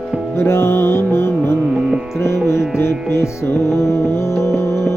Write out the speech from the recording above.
Rama ಮಂತ್ರವ ಜಪಿಸೋ.